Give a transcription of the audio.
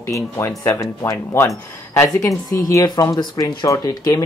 14.7.1. As you can see here from the screenshot, it came